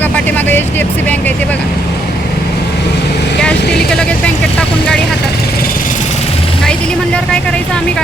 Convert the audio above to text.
पाठीमागं HDFC bank आहे, ते बघा. कॅश दिली की लगेच बँकेत टाकून गाडी हातात. नाही दिली म्हणल्यावर काय करायचं आम्ही?